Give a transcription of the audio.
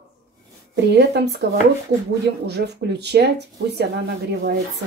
При этом сковородку будем уже включать, пусть она нагревается.